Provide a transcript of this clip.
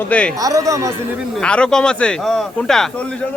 মধ্যে আরো কম আছে, নিবেন না? আরো কম আছে। হ্যাঁ। কোনটা? 40,000।